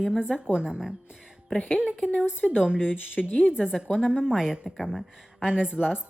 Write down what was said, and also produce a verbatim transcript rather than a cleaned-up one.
Законами. Прихильники не усвідомлюють, що діють за законами-маятниками, а не з власного.